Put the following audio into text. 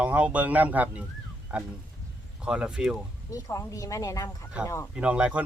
องเฮาเบิ่งน้ำครับนี่ อันคลอโรฟิล มีของดีมาแนะนำค่ะ ครับ พี่น้อง พี่น้องหลายคน